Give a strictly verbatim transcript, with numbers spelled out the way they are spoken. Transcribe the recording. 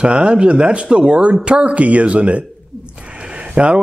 Times, and that's the word turkey, isn't it? Now, I don't